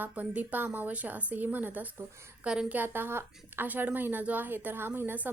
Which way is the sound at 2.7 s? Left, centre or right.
Right.